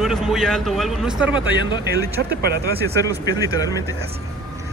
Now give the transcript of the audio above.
No eres muy alto o algo, no estar batallando, el echarte para atrás y hacer los pies literalmente así.